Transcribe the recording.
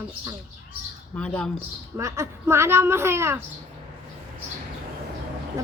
สั่ง หมาดำ หมาดำอะไรล่ะ?